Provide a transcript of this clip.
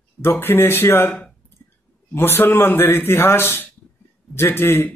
দক্ষিণ এশিয়ার মুসলমানদের ইতিহাস, যেটি